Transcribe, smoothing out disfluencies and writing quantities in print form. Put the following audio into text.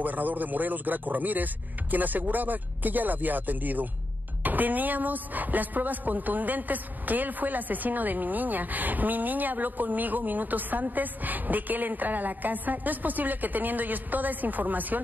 Gobernador de Morelos, Graco Ramírez, quien aseguraba que ya la había atendido. Teníamos las pruebas contundentes que él fue el asesino de mi niña. Mi niña habló conmigo minutos antes de que él entrara a la casa. No es posible que teniendo ellos toda esa información.